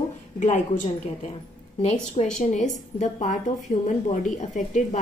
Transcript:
Glycogen कहते हैं। Next question is the part of human body affected by